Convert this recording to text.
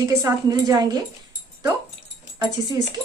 के साथ मिल जाएंगे तो अच्छे से इसकी।